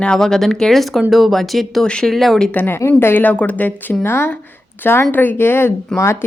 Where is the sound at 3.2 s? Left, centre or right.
Left.